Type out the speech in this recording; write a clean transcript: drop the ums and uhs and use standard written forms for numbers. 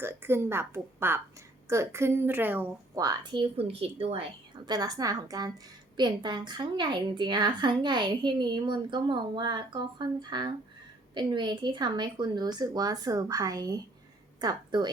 กิดขึ้นแบบปุบปับ เกิดขึ้นเร็วกว่าที่คุณคิดด้วย เป็นลักษณะของการเปลี่ยนแปลงครั้งใหญ่จริงๆนะคะครั้งใหญ่ที่นี้มนก็มองว่าก็ค่อนข้างเป็น way ที่ทำให้คุณรู้สึกว่าเซอร์ไพรส์ กับตัว